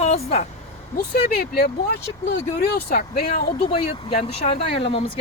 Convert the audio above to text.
Fazla. Bu sebeple bu açıklığı görüyorsak veya o dubayı yani dışarıdan ayarlamamız.